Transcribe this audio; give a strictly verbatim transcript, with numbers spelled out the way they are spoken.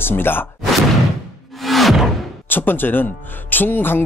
습니다. 첫 번째는 중강